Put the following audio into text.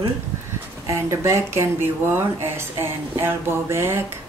And the bag can be worn as an elbow bag.